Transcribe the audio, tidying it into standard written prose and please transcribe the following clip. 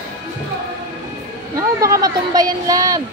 No, baka matumba yan, love.